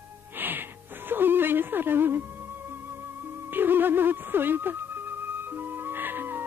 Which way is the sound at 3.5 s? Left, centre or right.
Right.